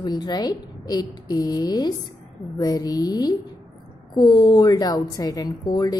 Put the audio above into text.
We'll write it is very cold outside, and cold.